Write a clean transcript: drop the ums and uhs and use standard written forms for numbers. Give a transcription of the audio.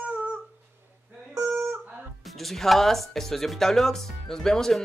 Yo soy Javas, esto es Yopita Vlogs. Nos vemos en un